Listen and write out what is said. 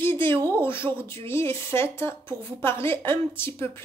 Vidéo aujourd'hui est faite pour vous parler un petit peu plus.